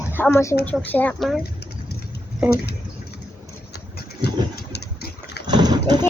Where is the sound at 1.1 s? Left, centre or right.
Centre.